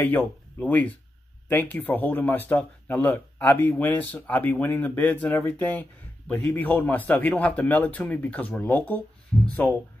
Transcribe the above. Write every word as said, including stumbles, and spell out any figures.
Hey, yo, Louise, thank you for holding my stuff. Now, look, I be winning, I be winning the bids and everything, but he be holding my stuff. He don't have to mail it to me because we're local. So.